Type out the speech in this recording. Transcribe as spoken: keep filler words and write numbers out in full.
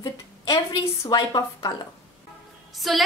with every swipe of color. So